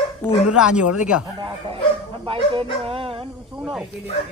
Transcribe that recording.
Ui, nó ra nhiều đấy kìa. Hắn bay trên mà, hắn không xuống đâu.